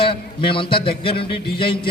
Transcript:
మేమంతా దగ్గరుండి డిజైన్.